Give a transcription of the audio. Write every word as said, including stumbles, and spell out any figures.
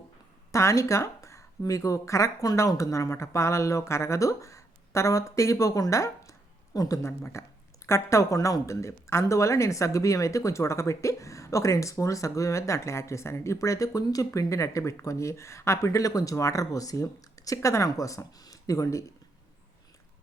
తానిక మీకు కరగకుండా ఉంటుందన్నమాట. పాలల్లో కరగదు, తర్వాత తెగిపోకుండా ఉంటుందన్నమాట, కట్ అవ్వకుండా ఉంటుంది. అందువల్ల నేను సగ్గుబియ్యం అయితే కొంచెం ఉడకబెట్టి ఒక రెండు స్పూన్లు సగ్గుబియ్యం అయితే దాంట్లో యాడ్ చేశానండి. ఇప్పుడైతే కొంచెం పిండి నట్టు పెట్టుకొని ఆ పిండిలో కొంచెం వాటర్ పోసి చిక్కదనం కోసం ఇదిగోండి.